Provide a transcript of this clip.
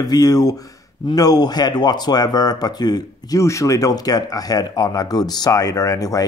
View, no head whatsoever, but you usually don't get a head on a good cider anyway.